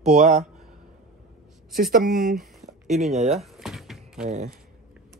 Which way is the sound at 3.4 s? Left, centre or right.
Centre.